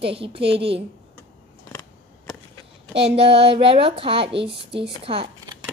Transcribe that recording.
That he played in. And the rarer card is this card.